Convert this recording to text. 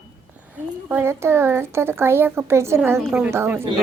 ഓരോരുത്തർ ഓരോരുത്തർ കൈയൊക്കെ പിടിച്ച് നടക്കുന്നുണ്ടാവും.